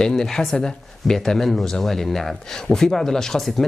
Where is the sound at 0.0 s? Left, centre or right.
Centre.